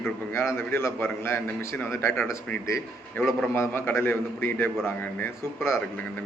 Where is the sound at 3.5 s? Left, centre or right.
Left.